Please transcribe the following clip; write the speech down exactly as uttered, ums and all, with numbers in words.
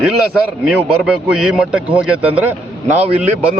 ಇಲ್ಲ ಸರ್, ನೀವು ಬರಬೇಕು, ಈ ಮಟ್ಟಕ್ಕೆ ಹೋಗೈತಂದ್ರೆ ನಾವು ಇಲ್ಲಿ ಬಂದ್.